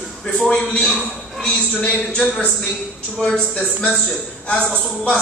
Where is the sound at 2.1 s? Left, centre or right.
Centre.